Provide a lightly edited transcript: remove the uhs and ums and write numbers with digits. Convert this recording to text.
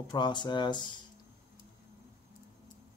Process.